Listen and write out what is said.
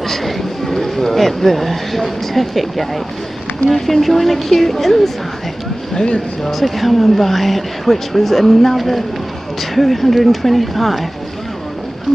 At the ticket gate, and you can join a queue inside to come and buy it, which was another 225.